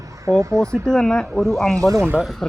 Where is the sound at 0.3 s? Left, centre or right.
Right.